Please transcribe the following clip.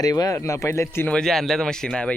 अरे वा ना, पहिले 3 बजे आणल्या तर मशीन आहे बाई.